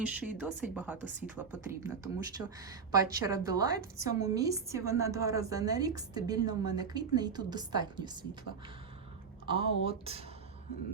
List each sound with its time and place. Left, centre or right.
0.0 s a woman's voice: centre
8.5 s speech: left
9.5 s a woman's voice: centre